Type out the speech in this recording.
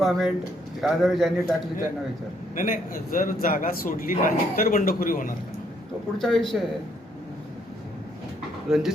Comment गाजर ज्यांनी टाकली त्यांना विचार. नाही नाही, जर जागा सोडली नाही तर बंडखोरी होणार का? तो पुढचा विषय आहे. रणजित.